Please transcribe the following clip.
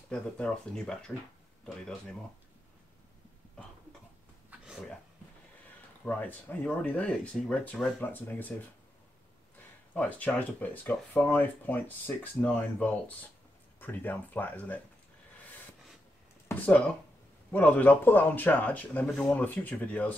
They're off the new battery. Don't need those anymore. Oh, come on. There we are. Right, oh, you're already there. You see, red to red, black to negative. Oh, it's charged up. It's got 5.69 volts. Pretty damn flat, isn't it? So, what I'll do is I'll put that on charge, and then maybe one of the future videos.